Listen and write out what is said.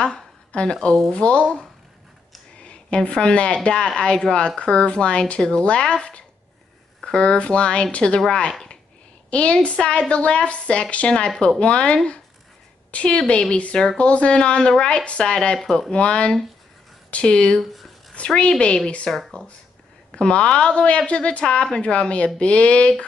an oval. And from that dot, I draw a curved line to the left, curved line to the right. Inside the left section, I put 1, 2 baby circles, and on the right side, I put 1, 2, 3 baby circles. Come all the way up to the top and draw me a big